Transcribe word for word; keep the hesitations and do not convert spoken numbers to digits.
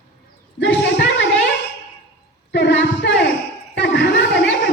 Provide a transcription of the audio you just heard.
जो शेतामध्ये तो राबतोय, त्या घामामध्ये तो.